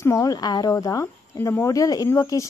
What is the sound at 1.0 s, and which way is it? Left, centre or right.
Speech, left.